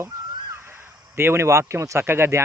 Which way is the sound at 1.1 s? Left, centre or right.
Right.